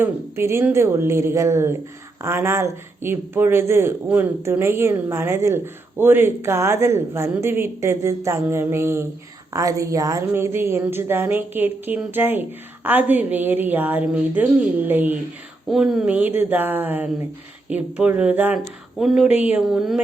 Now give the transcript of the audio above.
பிரிந்து உள்ளீர்கள். ஆனால் இப்பொழுது உன் துணையின் மனதில் ஒரு காதல் வந்துவிட்டது தங்கமே. அது யார் மீது என்றுதானே கேட்கின்றாய்? அது வேறு யார் மீதும் இல்லை, உன் மீதுதான். இப்பொழுதுதான் உன்னுடைய உண்மை.